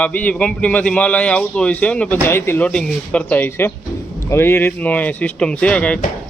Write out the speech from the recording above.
આ બીજી કંપનીમાંથી માલ અહીંયા આવતો હોય છે ને પછી અહીંથી લોડિંગ કરતા હોય છે. હવે એ રીતનું અહીંયા સિસ્ટમ છે કાંઈક.